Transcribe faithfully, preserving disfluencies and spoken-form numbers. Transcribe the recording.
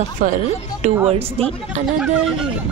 Safar towards the another.